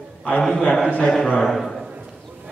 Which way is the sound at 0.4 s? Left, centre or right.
Centre.